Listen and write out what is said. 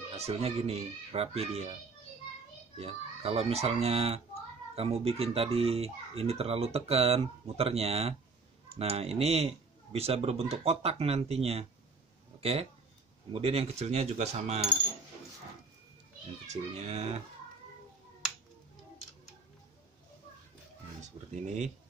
Hasilnya gini, rapi dia ya. Kalau misalnya kamu bikin tadi ini terlalu tekan muternya, nah ini bisa berbentuk kotak nantinya. Oke, kemudian yang kecilnya juga sama. Yang kecilnya nah, seperti ini.